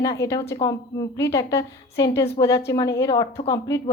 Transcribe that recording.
না, এটা হচ্ছে কমপ্লিট একটা সেন্টেন্স বোঝাচ্ছে, মানে এর অর্থ কমপ্লিট।